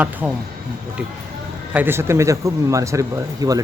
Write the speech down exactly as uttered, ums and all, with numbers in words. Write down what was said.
Home boutique. থাইদের সাথে মেজা খুব, মানে সরি, কী বলে।